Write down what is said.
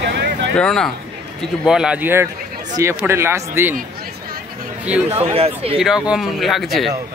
প্রেরণা, কিছু বল, আজকের CA4-এর লাস্ট দিন, কিরকম লাগছে?